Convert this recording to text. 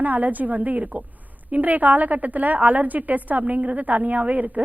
Allergy வந்து இருக்கும். இன்றைய காலகட்டத்தில் அலர்ஜி டெஸ்ட் அப்படிங்கிறது தனியாகவே இருக்குது.